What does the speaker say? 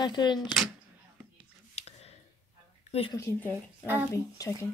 Second. Which one came third? I'll be checking.